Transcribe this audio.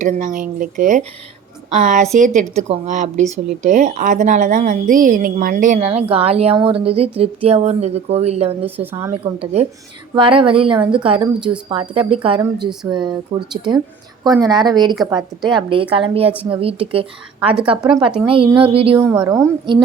இருந்தாங்க எங்களுக்கு, சேர்த்து எடுத்துக்கோங்க அப்படி சொல்லிட்டு. அதனால தான் வந்து இன்றைக்கி மண்டேனால காலியாகவும் இருந்தது, திருப்தியாகவும் இருந்தது கோவிலில் வந்து சாமி கும்பிட்டது. வர வழியில் வந்து கரும்பு ஜூஸ் பார்த்துட்டு அப்படியே கரும்பு ஜூஸ் குடிச்சிட்டு கொஞ்ச நேரம் வேடிக்கை பார்த்துட்டு அப்படியே கிளம்பியாச்சுங்க வீட்டுக்கு. அதுக்கப்புறம் பார்த்திங்கன்னா இன்னொரு வீடியோவும் வரும்.